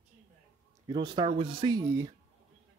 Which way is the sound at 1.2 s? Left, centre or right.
Centre.